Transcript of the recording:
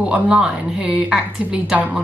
Online who actively don't want